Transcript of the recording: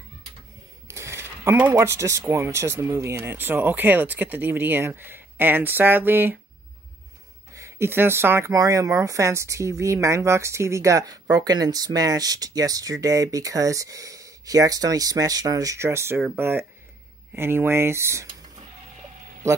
I'm gonna watch disc 1, which has the movie in it. So, okay, let's get the DVD in. And sadly, Ethan Sonic Mario Marvel Fans TV, Magnavox TV got broken and smashed yesterday because he accidentally smashed it on his dresser. But anyways, look.